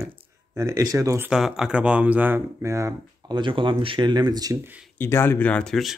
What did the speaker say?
Yani eşe, dosta, akrabamıza veya alacak olan müşterilerimiz için ideal bir artı bir.